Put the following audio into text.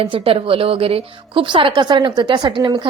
टरफल वगैरे खूप सारा कचरा निघतो, त्यासाठी ना मी.